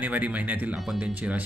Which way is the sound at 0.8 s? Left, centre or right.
Centre.